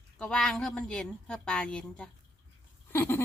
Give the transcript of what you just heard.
ก็วางหื้อมันเย็น หื้อป๋าเย็นจ้ะ